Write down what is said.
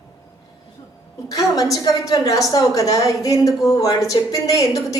ఇంకా మంచి కవిత్వం రాస్తావు కదా, ఇదెందుకు వాళ్ళు చెప్పిందే ఎందుకు?